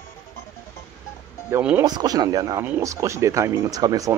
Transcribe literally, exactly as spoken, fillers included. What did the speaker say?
でももう少しなんだよな。もう少しでタイミングつかめそう。